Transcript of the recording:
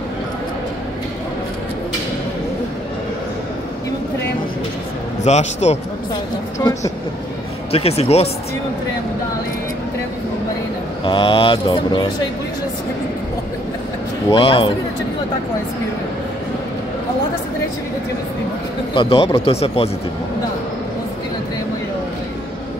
Imam tremu. Zašto? Čuješ? Čekaj, si gost? Imam tremu, da, ali imam tremu zbog Marine. A, dobro. Sam bliže i bliže sve gore. Wow. A ja sam inače bila ta koja smiruje. Ali onda se neće vidjeti ovaj snimak. Pa dobro, to je sve pozitivno. Da, pozitivna trema je ovaj.